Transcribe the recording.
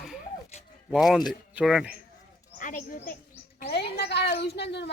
బాగుంది చూడండి. అదే.